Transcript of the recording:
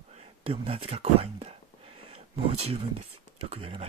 でもなぜか怖いんだ。もう十分です。よくやりま